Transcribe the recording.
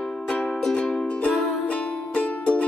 (no speech)